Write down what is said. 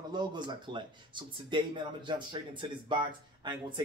Logos I collect. So today, man, I'm gonna jump straight into this box. I ain't gonna take